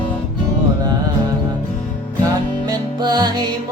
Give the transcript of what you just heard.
ลา คันแม่นไป